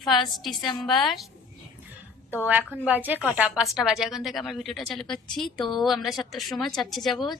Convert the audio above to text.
1 December. তো এখন বাজে কটা? 5টা বাজে। এখন থেকে আমার ভিডিওটা চালু করছি। তো আমরা 7টার সময় চার্চে যাব।